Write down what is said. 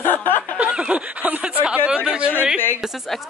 On the top of the tree. This is